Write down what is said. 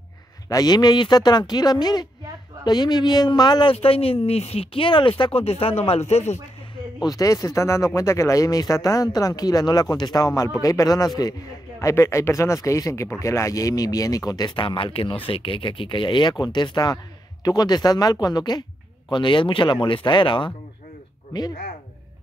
La Jamie ahí está tranquila, mire. La Jamie bien mala está y ni siquiera le está contestando mal. Ustedes se están dando cuenta que la Jamie está tan tranquila, no le ha contestado mal. Porque hay personas que dicen que porque la Jamie viene y contesta mal, que no sé qué, que aquí, que allá. Ella contesta, tú contestas mal cuando qué? Cuando ya es mucha la molestadera, ¿va? Mire.